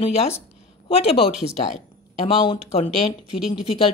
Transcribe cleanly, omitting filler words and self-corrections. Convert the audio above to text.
We ask, what about his diet? Amount, content, feeding difficulty.